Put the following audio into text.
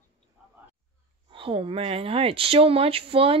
Oh man, I had so much fun.